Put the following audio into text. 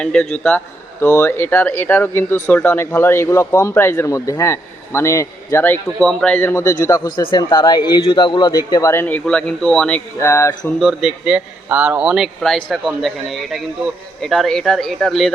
ব্র্যান্ডের জুতা। তো এটারও কিন্তু সোলটা অনেক ভালো, আর এগুলো কম প্রাইসের মধ্যে। হ্যাঁ, মানে যারা একটু কম প্রাইসের মধ্যে জুতা খুঁজতেছেন তারা এই জুতাগুলো দেখতে পারেন। এগুলা কিন্তু অনেক সুন্দর দেখতে আর অনেক প্রাইসটা কম। দেখেন এটা কিন্তু এটার লেদার।